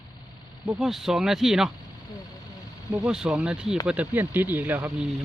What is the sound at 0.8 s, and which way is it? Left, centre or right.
Speech, centre.